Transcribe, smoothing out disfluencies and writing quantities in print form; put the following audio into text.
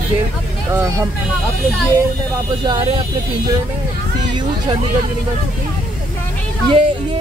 Jail, हम अपने jail में वापस जा रहे हैं, अपने पिंजरे में। CU Chandigarh university. ये।